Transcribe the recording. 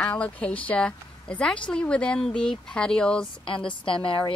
Alocasia is actually within the petioles and the stem area.